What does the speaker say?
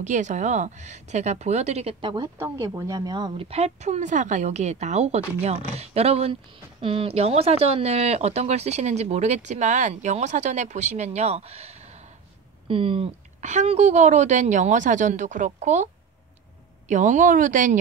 여기에서요, 제가 보여드리겠다고 했던 게 뭐냐면 우리 팔품사가 여기에 나오거든요. 여러분 영어 사전을 어떤 걸 쓰시는지 모르겠지만 영어 사전에 보시면요, 한국어로 된 영어 사전도 그렇고 영어로 된